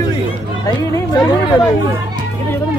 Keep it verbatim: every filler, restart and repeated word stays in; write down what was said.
صحیح نہیں، مینوں نہیں پتہ سی۔ ایہہ جدوں۔